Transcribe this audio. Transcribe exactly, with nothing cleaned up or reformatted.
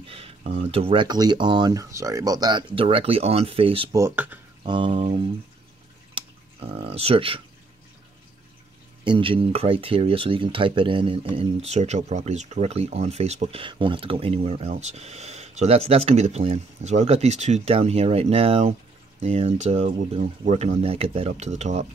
Uh, directly on, sorry about that, directly on Facebook, um, uh, search engine criteria, so you can type it in and, and search out properties directly on Facebook. Won't have to go anywhere else. So that's, that's gonna be the plan. So I've got these two down here right now, and, uh, we'll be working on that, get that up to the top.